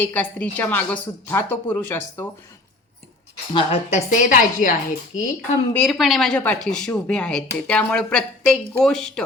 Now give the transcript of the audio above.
एका स्त्रीच्या मागं सुद्धा तो पुरुष असतो. तसे दाजी आहेत की खंबीरपणे माझ्या पाठीशी उभे आहेत ते. त्यामुळे प्रत्येक गोष्ट.